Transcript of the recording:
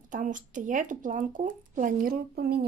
Потому что я эту планку планирую поменять.